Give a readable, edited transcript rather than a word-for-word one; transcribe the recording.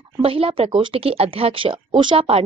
महिला प्रकोष्ठ की अध्यक्ष उषा पांडे।